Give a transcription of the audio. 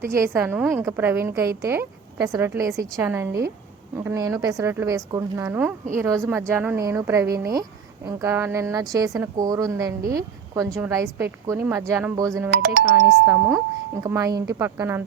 చేశాను. ఇంకా ప్రవీణ్కి అయితే పెసరట్లు వేసి ఇచ్చానండి. ఇంకా నేను పెసరట్లు వేసుకుంటున్నాను. ఈరోజు మధ్యాహ్నం నేను ప్రవీణ్ ఇంకా నిన్న చేసిన కూర ఉందండి, కొంచెం రైస్ పెట్టుకుని మధ్యాహ్నం భోజనం అయితే కానిస్తాము. ఇంకా మా ఇంటి పక్కన.